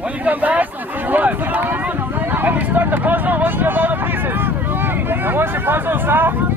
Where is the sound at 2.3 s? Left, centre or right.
Right.